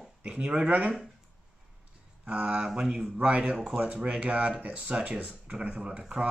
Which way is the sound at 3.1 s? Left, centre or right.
Right.